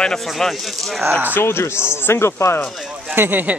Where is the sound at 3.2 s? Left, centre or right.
Right.